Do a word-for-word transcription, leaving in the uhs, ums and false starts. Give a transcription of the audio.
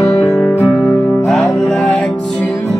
I'd like to.